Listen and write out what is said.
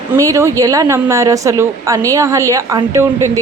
మీరు ఎలా నమ్మారు అసలు అని అహల్య అంటూ ఉంటుంది.